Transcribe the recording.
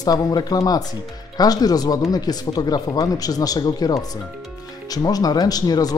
Podstawą reklamacji. Każdy rozładunek jest fotografowany przez naszego kierowcę. Czy można ręcznie rozładować?